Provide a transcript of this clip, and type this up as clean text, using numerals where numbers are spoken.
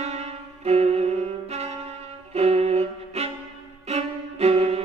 (no speech)